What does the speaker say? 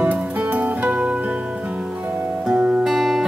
(no speech)